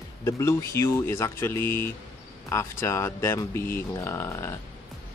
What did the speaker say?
The blue hue is actually after them being